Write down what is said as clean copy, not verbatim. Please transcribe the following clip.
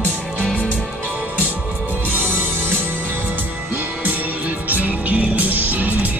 What would it take you to see?